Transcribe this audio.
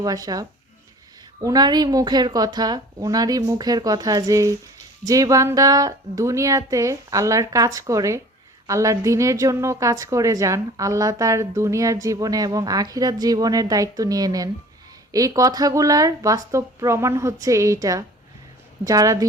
ভালোবাসা। ওনারই মুখের কথা, ওনারই মুখের কথা যে যে বান্দা দুনিয়াতে আল্লাহর কাজ করে, আল্লাহর দিনের জন্য কাজ করে যান, আল্লাহ তার দুনিয়ার জীবনে এবং আখিরাত জীবনের দায়িত্ব নিয়ে নেন। এই কথাগুলার বাস্তব প্রমাণ হচ্ছে এইটা। যারা।